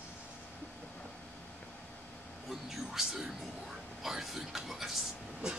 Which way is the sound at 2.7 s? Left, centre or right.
Centre.